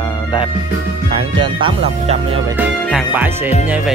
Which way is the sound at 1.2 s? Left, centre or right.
Right.